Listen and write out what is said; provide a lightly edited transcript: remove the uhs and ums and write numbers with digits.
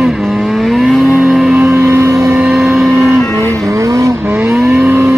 (no speech)